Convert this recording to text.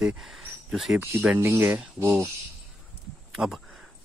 जो सेब की बेंडिंग है वो अब।